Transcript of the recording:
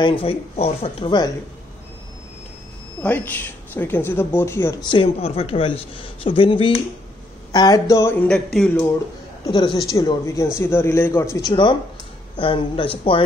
95 power factor value, right? So you can see the both here same power factor values. So when we add the inductive load to the resistive load, we can see the relay got switched on and it's a